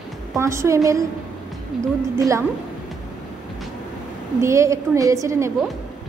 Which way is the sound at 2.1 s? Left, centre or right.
Centre.